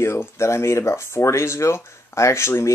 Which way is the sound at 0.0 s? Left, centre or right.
Left.